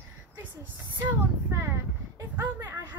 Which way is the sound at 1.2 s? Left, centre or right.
Right.